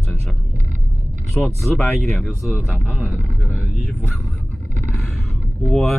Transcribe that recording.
真事儿。说直白一点，就是长胖了，这个衣服，我。